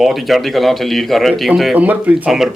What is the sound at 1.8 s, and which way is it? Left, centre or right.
Speech, centre.